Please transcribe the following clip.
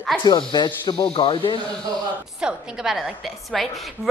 To a vegetable garden? So think about it like this, right?